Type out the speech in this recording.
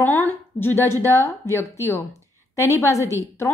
ત્રણ જુદા જુદા વ્યક્તિઓ તેની પાસેથી ત્રણ.